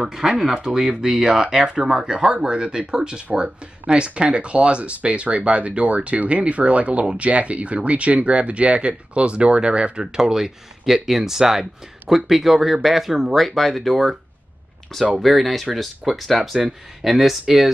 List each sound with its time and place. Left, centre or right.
0.0 s speech: centre